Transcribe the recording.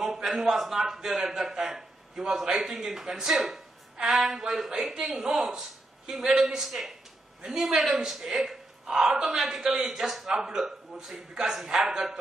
No pen was not there at that time. He was writing in pencil, and while writing notes, he made a mistake. When he made a mistake, automatically he just rubbed, because he had that